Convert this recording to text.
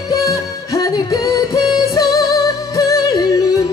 하늘 끝에서 흘릴.